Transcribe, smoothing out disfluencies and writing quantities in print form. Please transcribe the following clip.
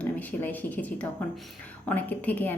আমি সেলাই শিখেছি তখন অনেকের থেকে।